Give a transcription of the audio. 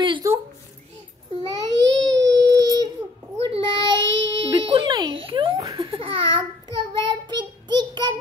भेज दूं? नहीं, बिल्कुल नहीं। बिल्कुल नहीं, क्यों? आपको मैं पिट्टी कर।